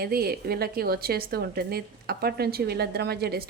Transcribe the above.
వీళ్ళకి వచ్చేస్తూ ఉంటుంది. అప్పటి నుంచి వీళ్ళిద్దరి మధ్య.